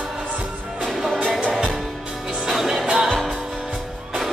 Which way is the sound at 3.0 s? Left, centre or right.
Centre.